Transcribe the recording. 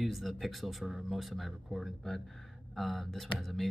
Use the Pixel for most of my recordings, but this one has amazing.